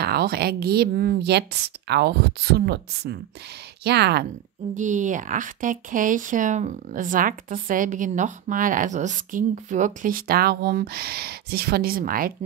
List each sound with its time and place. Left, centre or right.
0.0 s speech: right
4.7 s speech: right